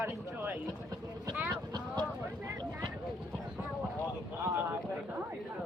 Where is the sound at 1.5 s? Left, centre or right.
Right.